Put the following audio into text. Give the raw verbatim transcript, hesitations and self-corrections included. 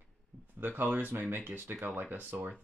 The colors may make it stick out like a sore